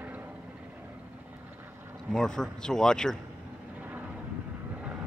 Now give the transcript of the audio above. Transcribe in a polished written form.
Morpher, it's a watcher.